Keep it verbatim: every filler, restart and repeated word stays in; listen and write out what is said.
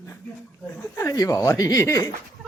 এই বাবা রে।